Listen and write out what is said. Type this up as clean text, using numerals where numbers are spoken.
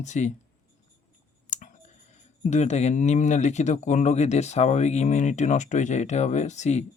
C. দুই থেকে নিম্নলিখিত কোন রোগীদের স্বাভাবিক ইমিউনিটি নষ্ট হয়ে যায়? এটা হবে সি।